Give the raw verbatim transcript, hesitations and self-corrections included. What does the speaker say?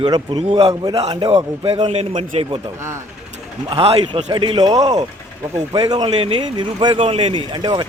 కూడా పురుగు కాకపోయినా అంటే ఒక ఉపయోగం లేని మనిషి అయిపోతావు. ఆ, ఈ సొసైటీలో ఒక ఉపయోగం లేని, నిరుపయోగం లేని, అంటే ఒక.